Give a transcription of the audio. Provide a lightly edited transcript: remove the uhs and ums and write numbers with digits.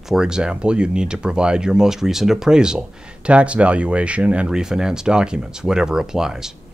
For example, you'd need to provide your most recent appraisal, tax valuation, and refinance documents, whatever applies.